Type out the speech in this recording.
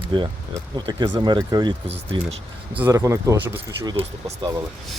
Йде. Ну, таке з Америки рідко зустрінеш. Ну, це за рахунок того, що безключовий доступ поставили.